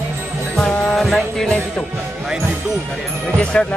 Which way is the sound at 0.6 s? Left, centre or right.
Centre.